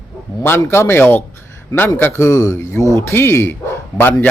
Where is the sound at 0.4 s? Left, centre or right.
Left.